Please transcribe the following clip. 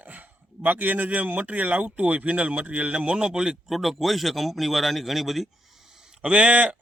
બાકી એનું જે મટીરિયલ આવતું હોય ફિનલ મટીરિયલ ને મોનોપોલિક પ્રોડક્ટ હોય છે કંપનીવાળાની ઘણી બધી. હવે.